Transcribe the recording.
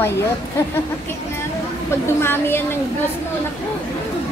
Mayot. Pag dumami yan ng views mo, naku.